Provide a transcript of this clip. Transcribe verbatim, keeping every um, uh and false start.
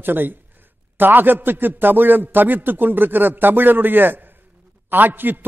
பிரச்சனை. தாகத்துக்கு தமிழன் தவித்துக் கொண்டிருக்கிற தமிழனுடைய ஆட்சி.